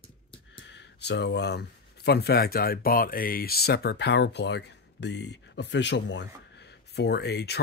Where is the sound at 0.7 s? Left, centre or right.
Left.